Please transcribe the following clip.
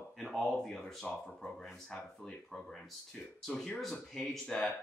And all of the other software programs have affiliate programs too. So here's a page that